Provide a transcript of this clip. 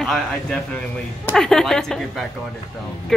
I definitely like to get back on it though.